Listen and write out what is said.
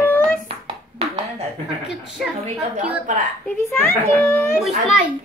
Cute siya. Cute. Baby Santos! Uy, smile.